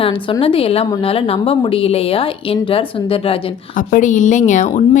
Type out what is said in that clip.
நான் சொன்னதையெல்லாம் உன்னால் நம்ப முடியலையா என்றார் சுந்தர்ராஜன். அப்படி இல்லைங்க, உண்மை.